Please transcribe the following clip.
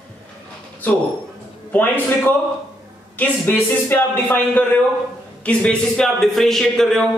सो points लिखो, किस basis पे आप डिफाइन कर रहे हो, किस बेसिस पे आप डिफरेंशिएट कर रहे हो।